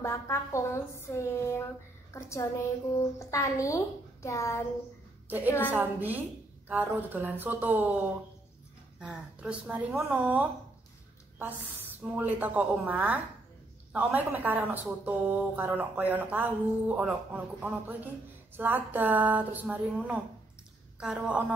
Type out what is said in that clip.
Mbah Kakung sing kerjane iku petani dan dhek disambi karo dodolan soto. Nah, terus mari ngono, pas mulih teko omah, nah omah iku mek karek ono soto, karo ono kaya ono tahu, ono apa iki? Selada, terus mari ngono. Karo ono.